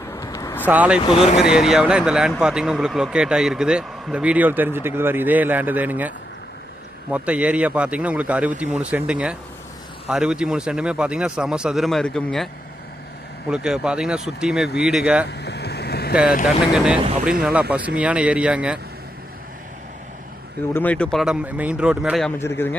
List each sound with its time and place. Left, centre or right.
0.1 s vehicle: centre
0.6 s speech: centre
0.9 s speech: left
1.4 s speech: centre
13.5 s speech: centre
15.3 s vehicle: left
16.7 s speech: centre
17.0 s speech: right
17.4 s speech: centre
20.7 s speech: centre
22.4 s speech: centre